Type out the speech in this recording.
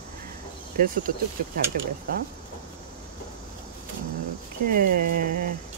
배수도 쭉쭉 잘 되고 있어. 이렇게.